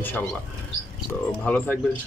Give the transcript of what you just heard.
ইনশাল্লাহ। তো ভালো থাকবেন।